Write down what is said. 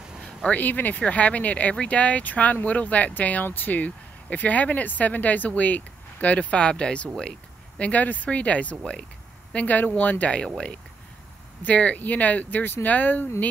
Or even if you're having it every day, try and whittle that down to, if you're having it 7 days a week, go to 5 days a week. Then go to 3 days a week. Then go to 1 day a week. There's no need.